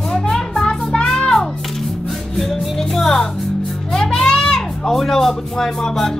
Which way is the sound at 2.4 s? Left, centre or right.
Centre.